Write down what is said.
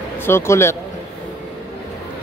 So, Colette.